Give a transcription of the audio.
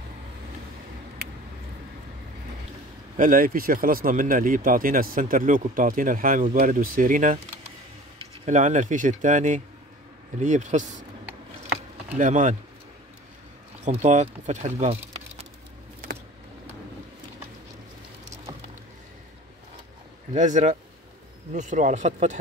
هلا هي فيشة خلصنا منها اللي هي بتعطينا ال center lock وبتعطينا الحامي والبارد والسيرينا. هلا عندنا الفيشة الثانية اللي هي بتخص الأمان، قنطاق وفتحة الباب. الأزرق نوصله على خط فتحة.